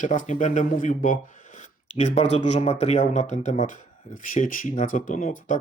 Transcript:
Raz nie będę mówił, bo jest bardzo dużo materiału na ten temat w sieci, na co to, no to tak.